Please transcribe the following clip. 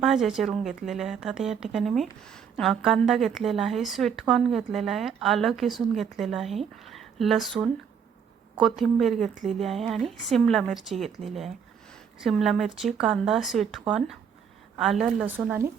भाज्या चिरून घेतलेल्या आहेत. आता या ठिकाणी मी कांदा घेतलेला आहे, स्वीटकॉर्न घेतलेला आहे, आलं किसून घेतलेलं आहे, लसूण, कोथिंबीर घेतलेली आहे आणि सिमला मिरची घेतलेली आहे. सिमला मिरची, कांदा, स्वीटकॉर्न, आलं, लसूण आणि